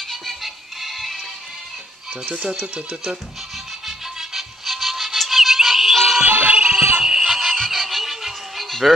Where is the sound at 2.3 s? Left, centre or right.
Centre.